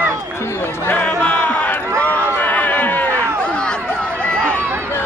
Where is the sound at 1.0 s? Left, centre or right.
Centre.